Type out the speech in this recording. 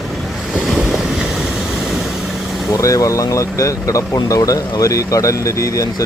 കുറേ വള്ളങ്ങളൊക്കെ കിടപ്പുണ്ട് അവിടെ. അവർ ഈ കടലിന്റെ രീതി അനുസരിച്ച്.